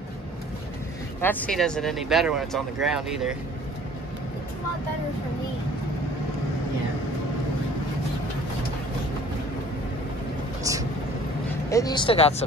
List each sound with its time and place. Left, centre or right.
1.2 s speech: centre
10.6 s vehicle: centre
11.7 s speech: centre